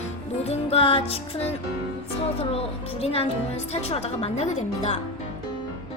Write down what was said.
노든과 치쿠는 서로 불이 난 동물원에서 탈출하다가 만나게 됩니다.